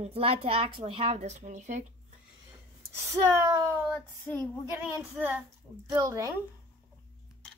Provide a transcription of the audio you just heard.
I'm glad to actually have this minifig. So, let's see, we're getting into the building.